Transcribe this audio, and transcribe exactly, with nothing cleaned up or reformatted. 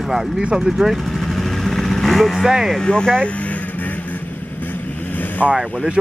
You need something to drink? You look sad. You okay? All right, well, it's your